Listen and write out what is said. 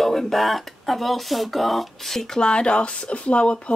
Going back, I've also got the Kaleidos flower